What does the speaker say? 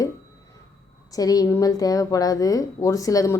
சரி, இனிமேல் தேவைப்படாது. ஒரு சிலது மட்டும்.